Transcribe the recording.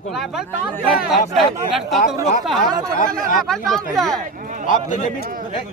आप तो रोकता है। आप तो जमीन।